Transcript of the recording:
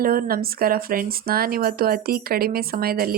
Hello ನಮಸ್ಕಾರ friends, ನಾನಿವತ್ತು ಅತಿ ಕಡಿಮೆ ಸಮಯದಲ್ಲಿ.